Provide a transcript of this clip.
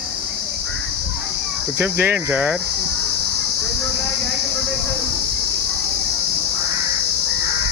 కొంచెం చేయండి సార్.